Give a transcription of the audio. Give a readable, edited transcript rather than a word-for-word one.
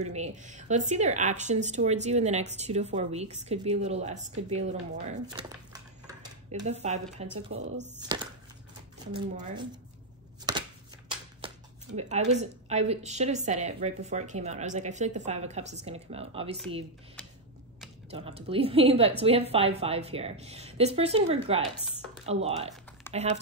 To me. Let's see their actions towards you in the next 2 to 4 weeks. Could be a little less, could be a little more. We have the Five of Pentacles. Tell me more. I should have said it right before it came out. I was like, I feel like the Five of Cups is going to come out. Obviously, you don't have to believe me, but so we have 5, 5 here. This person regrets a lot. I have